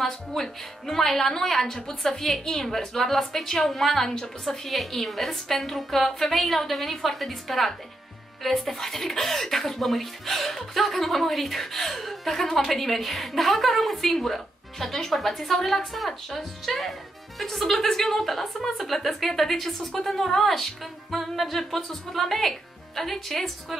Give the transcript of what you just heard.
Masculi. Numai la noi a început să fie invers, doar la specia umană a început să fie invers, pentru că femeile au devenit foarte disperate. Le este foarte frică. Dacă nu mă mărit, dacă nu mă mărit, dacă nu am pe nimeni, dacă rămân singură. Și atunci bărbații s-au relaxat și au zis, ce? De ce să plătesc eu nota? Lasă-mă să plătesc ea, dar de ce să o scot în oraș? Când mă merge, pot să o scot la Mac. Dar de ce să o scot